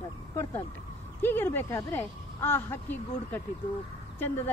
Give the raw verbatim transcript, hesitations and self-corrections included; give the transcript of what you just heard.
ಕೊಡ್ತಂತೆ. ಹೀಗಿರ್ಬೇಕಾದ್ರೆ ಆ ಹಕ್ಕಿ ಗೂಡು ಕಟ್ಟಿದ್ದು ಚಂದದ.